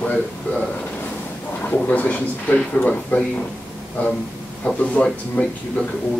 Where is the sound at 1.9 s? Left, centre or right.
Left.